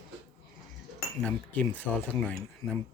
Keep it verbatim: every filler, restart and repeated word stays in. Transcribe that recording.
น้ำจิ้มซอสสักหน่อยน้ำ